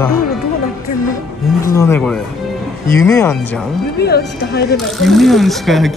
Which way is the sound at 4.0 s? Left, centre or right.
Left.